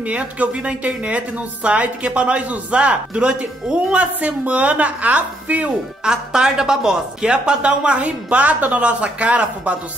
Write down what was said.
Que eu vi na internet, num site, que é pra nós usar durante uma semana a fio, a tarda babosa, que é pra dar uma ribada na nossa cara, fubá do